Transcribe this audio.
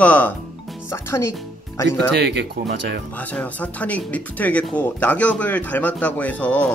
Satanic 아닌가요? Leaftail gecko 맞아요. 맞아요. Satanic leaftail gecko, 낙엽을 닮았다고 해서.